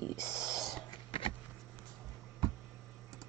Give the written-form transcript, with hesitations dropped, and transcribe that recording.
Peace.